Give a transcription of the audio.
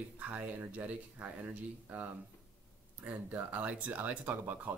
High energetic, high energy, and I like to talk about culture.